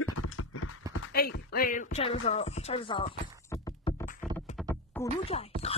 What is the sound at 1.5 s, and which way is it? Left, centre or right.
Speech, left.